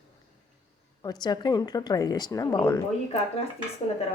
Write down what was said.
వచ్చాక ఇంట్లో ట్రై చేసిన, బాగుంది. పోయి కాక్రాస్ తీసుకున్న తర్వాత.